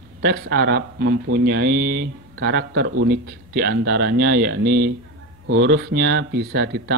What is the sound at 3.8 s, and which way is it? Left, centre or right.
Speech, right.